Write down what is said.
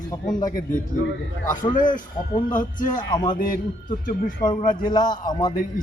স্বপনদাকে দেখলেন। আসলে স্বপনদা হচ্ছে আমাদের উত্তর 24 পরগনা জেলা, আমাদের।